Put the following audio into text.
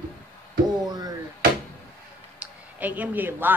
Or en NBA Live.